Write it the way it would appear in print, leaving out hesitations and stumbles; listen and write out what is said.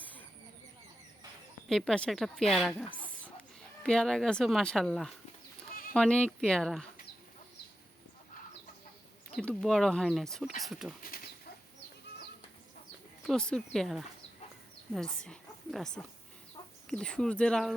এই পাশে একটা পেয়ারা গাছ, পেয়ারা গাছও মাশাল্লাহ অনেক পেয়ারা, কিন্তু বড় হয় না, ছোট ছোট। প্রচুর পেয়ারা ধরছে গাছে, কিন্তু সূর্যের আলো।